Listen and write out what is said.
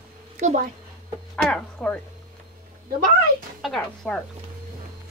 Goodbye. I got a fart. Goodbye. I got a fart.